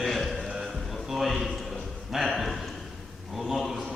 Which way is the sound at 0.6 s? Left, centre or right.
Centre.